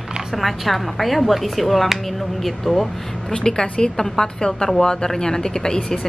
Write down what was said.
Semacam apa ya, buat isi ulang minum gitu. Terus dikasih tempat filter waternya, nanti kita isi.